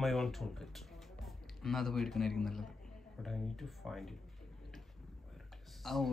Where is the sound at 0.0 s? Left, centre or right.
Centre.